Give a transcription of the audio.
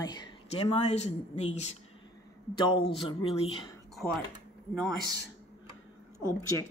Demos, and these dolls are really quite nice object.